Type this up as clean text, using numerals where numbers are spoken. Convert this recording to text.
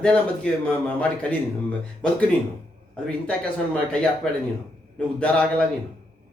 ಅದೇನ ಬದುಕಿ ಮಾಡಿ ಕಲಿ ನೀನು, ಬದುಕು ನೀನು. ಅದು ಇಂಥ ಕೆಲಸ ಮಾಡಿ ಕೈ ಹಾಕಬೇಡ ನೀನು, ನೀವು ಉದ್ಧಾರ ಆಗಲ್ಲ ನೀನು.